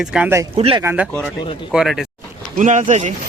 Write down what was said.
कांदा आहे. कुठला आहे कांदा? कोराटे. उन्हाळ्याचा आहे.